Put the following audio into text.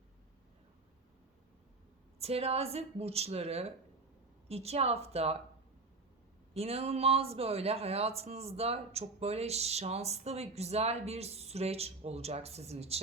Terazi burçları 2 hafta inanılmaz böyle hayatınızda çok böyle şanslı ve güzel bir süreç olacak sizin için.